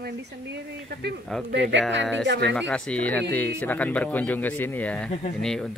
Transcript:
Mandi sendiri, tapi Oke guys, terima kasih. Nanti silakan berkunjung ke sini ya. Ini untuk